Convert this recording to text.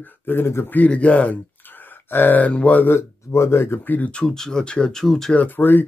They're going to compete again. And whether they compete at tier 2, tier 3,